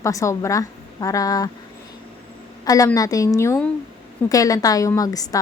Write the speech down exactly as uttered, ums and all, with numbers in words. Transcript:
Pasobra para alam natin yung kung kailan tayo mag-stop.